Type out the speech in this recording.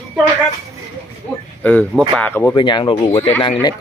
เออบ่ปากก็บ่เป็นหยังดอกลูกว่าแต่นั่งใน